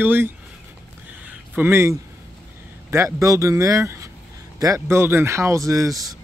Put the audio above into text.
For me, that building there, that building houses